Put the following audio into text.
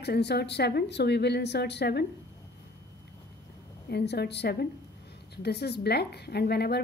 Insert 7. So we will insert 7. Insert 7. So this is black, and whenever